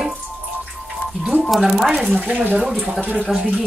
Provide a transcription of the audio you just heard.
Иду по нормальной знакомой дороге, по которой каждый день.